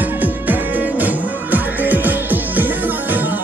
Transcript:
And.